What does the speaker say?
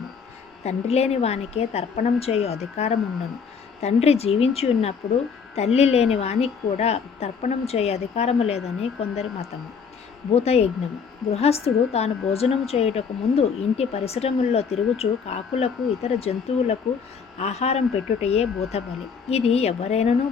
తండ్రి లేని వానికే తర్పణం చేయు అధికారముండును. తండ్రి జీవించి ఉన్నప్పుడు తల్లి లేని వానికి కూడా తర్పణము చేయు అధికారము లేదని కొందరి మతము. భూతయజ్ఞము. గృహస్థుడు తాను భోజనము చేయుటకు ముందు ఇంటి పరిసరముల్లో తిరుగుచు కాకులకు ఇతర జంతువులకు ఆహారం పెట్టుటయే భూతబలి. ఇది ఎవరైనను.